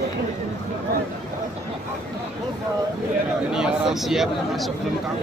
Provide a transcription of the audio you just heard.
Ini orang siap masuk dalam.